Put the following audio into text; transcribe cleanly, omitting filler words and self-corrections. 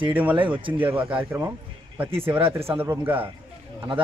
చేయడం వల్లే వచ్చింది ఆ కార్యక్రమం. ప్రతి శివరాత్రి సందర్భంగా.